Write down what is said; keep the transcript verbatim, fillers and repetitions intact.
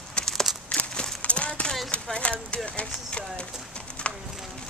A lot of times if I have them do an exercise and uh,